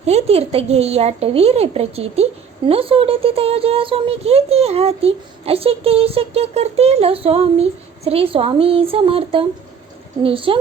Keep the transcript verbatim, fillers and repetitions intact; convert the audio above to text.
हे तीर्थ घेई आटवी रे प्रचिती, न सोडती तया जया स्वामी घेती हाती. अशक्य हे शक्य करतील स्वामी. श्री स्वामी समर्थ. निशंक.